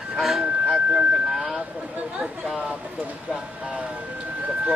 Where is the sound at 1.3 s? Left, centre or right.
Centre.